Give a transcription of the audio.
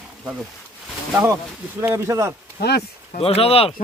দেখো, 20 টাকা, 20,000। 10,000।